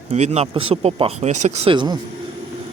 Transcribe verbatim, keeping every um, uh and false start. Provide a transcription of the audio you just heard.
Від напису попахує сексизмом.